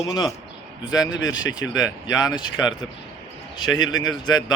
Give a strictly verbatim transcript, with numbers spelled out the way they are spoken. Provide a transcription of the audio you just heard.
Tohumunu düzenli bir şekilde yağını çıkartıp şehirlinize.